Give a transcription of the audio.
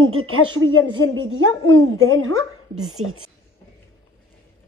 ندلكها شوية مزيان بيديا وندهنها بالزيت.